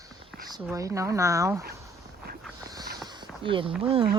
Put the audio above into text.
สวยหนาวหนาวๆเย็นมือ